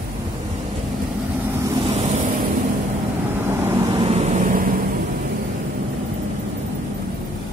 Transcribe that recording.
(no speech)